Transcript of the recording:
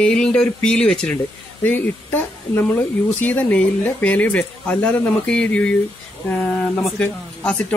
നെയിലിന്റെ ഒരു പീല് വെച്ചിട്ടുണ്ട്. ഇത് ഇട്ട നമ്മൾ യൂസ് ചെയ്ത നെയിലിന്റെ പേല്, അല്ലാതെ നമുക്ക് ഈ നമുക്ക് അസിറ്റോൺ.